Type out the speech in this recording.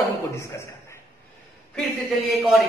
हमको डिस्कस करना है। फिर से चलिए एक और।